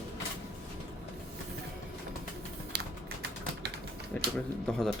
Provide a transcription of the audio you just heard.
এটা প্রাইস 10,000 টাকা।